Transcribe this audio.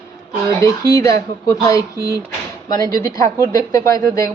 তো দেখি, দেখো কোথায় কি, মানে যদি ঠাকুর দেখতে পাই তো দেখব।